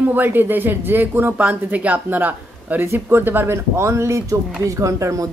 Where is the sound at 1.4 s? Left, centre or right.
Right.